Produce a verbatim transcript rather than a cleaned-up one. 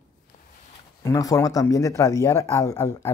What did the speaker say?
Una forma también de tradear al, al, al.